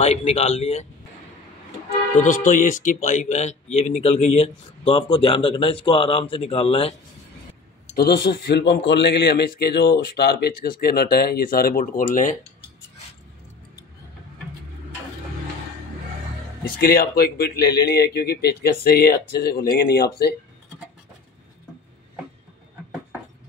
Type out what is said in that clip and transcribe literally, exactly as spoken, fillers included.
Pipe निकाल ली है। तो दोस्तों ये इसकी पाइप है, ये भी निकल गई है। तो आपको ध्यान रखना है, इसको आराम से निकालना है। तो दोस्तों फ्यूल पंप खोलने के लिए हमें इसके जो स्टार पेचकस के नट है ये सारे बोल्ट खोलने हैं। इसके लिए आपको एक बिट ले लेनी है, क्योंकि पेचकस से ये अच्छे से खुलेंगे नहीं आपसे।